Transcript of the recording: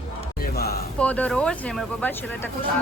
По дорозі ми побачили таку.